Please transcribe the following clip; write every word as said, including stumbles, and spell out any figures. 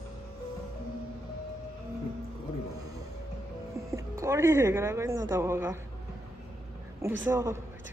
꼬리 봐. 꼬리 왜 그러고 있노, 더워가. 무서워.